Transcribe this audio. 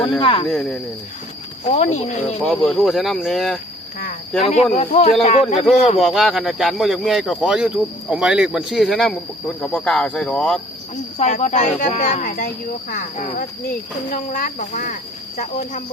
ค่ะ นี่นี่นี่นี่ โอ้นี่นี่นี่ ขอเบอร์โทรใช้น้ำเนี่ย ค่ะ เทียละคน อันนี้เบอร์โทร เทียละคน อาจารย์ ก็โทรมาบอกว่าคันอาจารย์บ่อยากเมื่อยก็ขอ YouTube เอาหมายเลขบัญชีใช้น้ำเพิ่นก็บ่กล้าใส่ดอก มันใส่บ่ได้ ใส่ก็แปลหายได้อยู่ค่ะ ก็นี่คุณนงรัตน์บอกว่าจะโอนทำ